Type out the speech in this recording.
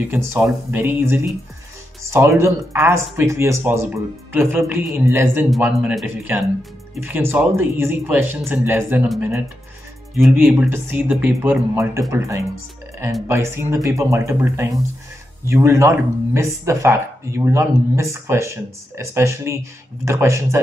You can solve very easily. Solve them as quickly as possible, preferably in less than 1 minute if you can. If you can solve the easy questions in less than a minute, you'll be able to see the paper multiple times. And by seeing the paper multiple times, you will not miss the fact, you will not miss questions, especially if the questions are